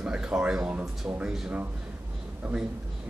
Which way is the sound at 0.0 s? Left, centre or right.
Centre.